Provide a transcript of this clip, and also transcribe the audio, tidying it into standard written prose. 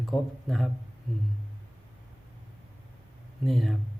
ครบนะครับ นี่นะครับ